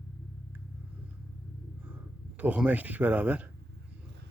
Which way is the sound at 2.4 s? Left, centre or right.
Right.